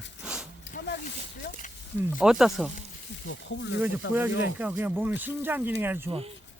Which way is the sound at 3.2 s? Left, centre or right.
Left.